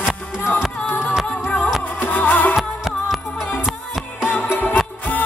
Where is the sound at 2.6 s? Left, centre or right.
Centre.